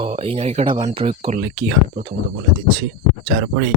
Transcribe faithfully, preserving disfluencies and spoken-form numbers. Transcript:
এই নারীকাটা বান প্রয়োগ করলে কি হয় প্রথমত বলে দিচ্ছি, যার পরে।